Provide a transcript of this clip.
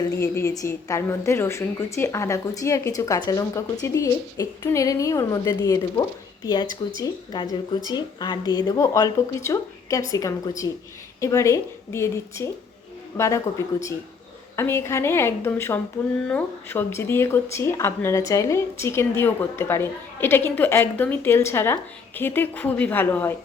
দিয়ে দিয়েছি। তার মধ্যে রসুন কুচি, আদা কুচি আর কিছু কাঁচা লঙ্কা কুচি দিয়ে একটু নেড়ে নিয়ে ওর মধ্যে দিয়ে দেবো পেঁয়াজ কুচি, গাজর কুচি আর দিয়ে দেবো অল্প কিছু ক্যাপসিকাম কুচি। এবারে দিয়ে দিচ্ছি বাঁধাকপি কুচি। আমি এখানে একদম সম্পূর্ণ সবজি দিয়ে করছি, আপনারা চাইলে চিকেন দিয়েও করতে পারেন। এটা কিন্তু একদমই তেল ছাড়া, খেতে খুবই ভালো হয়।